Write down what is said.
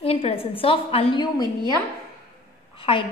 In presence of aluminium